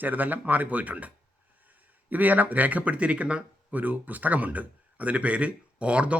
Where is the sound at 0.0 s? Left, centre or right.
Right.